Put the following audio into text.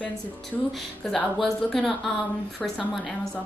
Expensive too, because I was looking for some on Amazon.